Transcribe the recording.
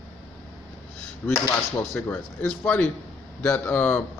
The reason why I smoke cigarettes. It's funny that